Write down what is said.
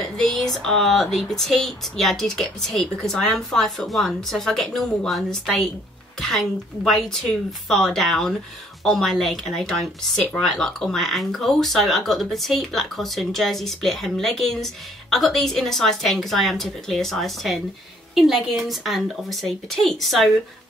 These are the petite. Yeah, I did get petite because I am 5'1", so if I get normal ones, they hang way too far down on my leg and they don't sit right like on my ankle. So I got the petite black cotton jersey split hem leggings. I got these in a size 10 because I am typically a size 10 in leggings and obviously petite. So